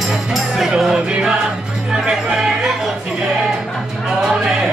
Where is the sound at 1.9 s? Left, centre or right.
Centre.